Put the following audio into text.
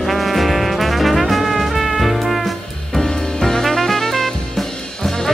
(no speech)